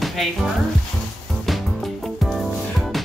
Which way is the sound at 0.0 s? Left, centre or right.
Centre.